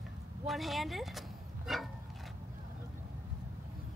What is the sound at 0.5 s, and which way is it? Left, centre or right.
A woman's voice, centre.